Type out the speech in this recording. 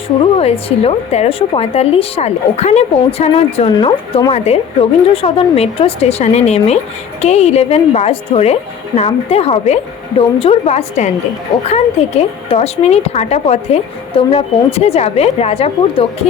শুরু হয়েছিল 1345 সালে। ওখানে পৌঁছানোর জন্য তোমাদের রবীন্দ্র সদন মেট্রো স্টেশনে নেমে K11 বাস ধরে নামতে হবে ডোমজুড় বাস স্ট্যান্ডে। ওখান থেকে 10 মিনিট হাঁটা পথে তোমরা পৌঁছে যাবে রাজাপুর দক্ষিণ।